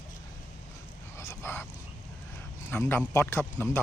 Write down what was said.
สภาพ น้ำดำป๊อตครับน้ำดำ